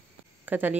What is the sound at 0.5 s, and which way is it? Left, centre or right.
Speech, right.